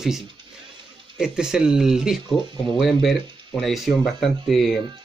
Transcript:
Físico. Este es el disco, como pueden ver, una edición bastante